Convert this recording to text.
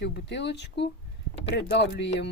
В бутилочку придавлюємо.